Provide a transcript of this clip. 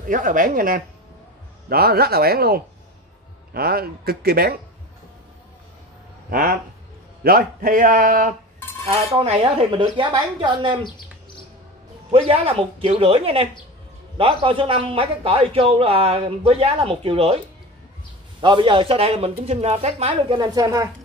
Rất là bén nha anh em. Đó, rất là bén luôn. Đó, cực kỳ bén. Đó. Rồi thì con này á, thì mình được giá bán cho anh em với giá là 1,5 triệu nha anh em. Đó, con số 5 máy cắt cỏ Echo là với giá là 1,5 triệu. Rồi bây giờ sau đây là mình cũng xin test máy luôn cho anh em xem ha.